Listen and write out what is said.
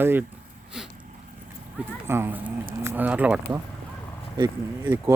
అది అట్లా పట్టుకో. ఇది.